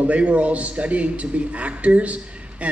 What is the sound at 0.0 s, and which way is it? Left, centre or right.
Speech, right.